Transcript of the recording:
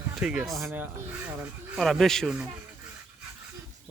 ঠিক আছে। ওখানে ওরা বেশি।